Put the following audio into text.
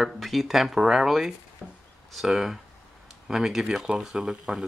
P temporarily. So let me give you a closer look on the